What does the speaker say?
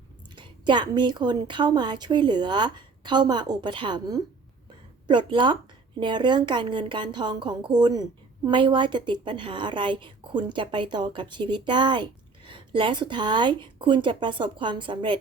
จะมีคนเข้ามาช่วยเหลือ เข้ามาอุปถัมภ์ ปลดล็อกในเรื่องการเงินการทองของคุณ ไม่ว่าจะติดปัญหาอะไร คุณจะไปต่อกับชีวิตได้ และสุดท้ายคุณจะประสบความสำเร็จ